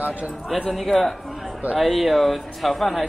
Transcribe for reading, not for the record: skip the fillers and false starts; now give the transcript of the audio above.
鸭胗。鸭胗一个，对。还有炒饭还。